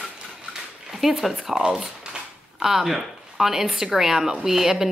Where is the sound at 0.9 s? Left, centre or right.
Centre.